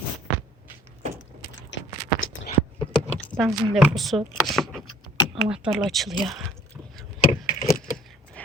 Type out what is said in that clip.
Benzin deposu anahtarla açılıyor.